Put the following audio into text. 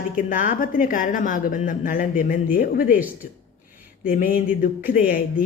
ബാധിക്കുന്ന ആപത്തിന് കാരണമാകുമെന്നും നളൻ ദമയന്തിയെ ഉപദേശിച്ചു. ദമയന്തി ദുഃഖിതയായി.